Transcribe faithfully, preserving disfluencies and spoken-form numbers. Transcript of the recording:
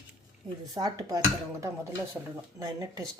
இது சாப்பிட்டு பார்க்குறவங்க தான் முதல்ல சொல்லணும் நான் என்ன டெஸ்ட்.